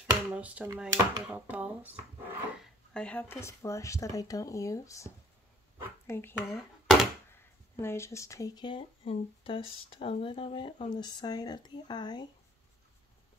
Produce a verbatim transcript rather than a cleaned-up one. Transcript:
For most of my little dolls. I have this blush that I don't use right here, and I just take it and dust a little bit on the side of the eye.